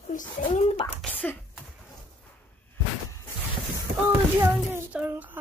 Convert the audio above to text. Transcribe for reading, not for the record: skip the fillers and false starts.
I'm staying in the box. Oh, the challenge is done.